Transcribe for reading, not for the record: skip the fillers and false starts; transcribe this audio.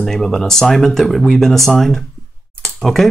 The name of an assignment that we've been assigned. Okay.